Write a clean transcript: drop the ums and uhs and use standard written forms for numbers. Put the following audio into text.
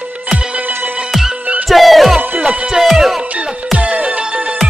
Che.